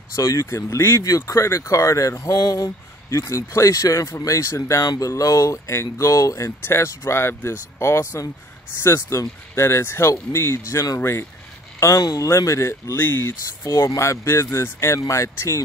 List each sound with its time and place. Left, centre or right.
0.1 s speech: left
1.0 s speech: left
4.8 s speech: left
12.0 s speech: left
12.9 s speech: left
13.7 s speech: left